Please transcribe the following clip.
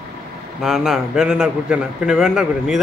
நான் என்ன வேணும்னா குடிச்சேனே, பின்ன வேணும்னா குடி, நீ.